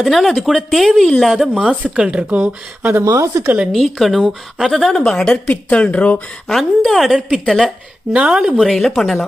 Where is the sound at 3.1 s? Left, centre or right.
Right.